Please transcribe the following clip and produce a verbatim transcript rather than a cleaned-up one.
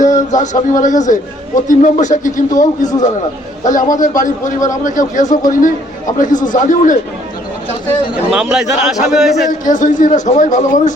যার স্বামী মারা গেছে ও তিন নম্বর সাক্ষী, কিন্তু ও কিছু জানে না। তাহলে আমাদের বাড়ির পরিবার আমরা কেউ কেসও করিনি, আমরা কিছু জানিও নেই। মামলায় যারা আসামি হয়েছে কেস হয়েছে, এরা সবাই ভালো মানুষ।